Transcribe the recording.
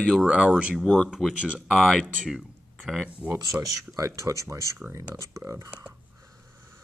Regular hours he worked, which is I2. Okay, whoops, I touched my screen. That's bad.